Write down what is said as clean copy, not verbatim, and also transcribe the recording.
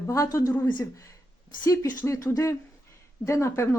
Багато друзів. Всі пішли туди, де, напевно,